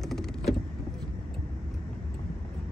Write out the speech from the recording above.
(no speech)